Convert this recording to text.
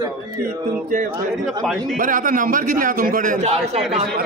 की तुमचे बरें, आतां नंबर कितले आहा तुमकडे?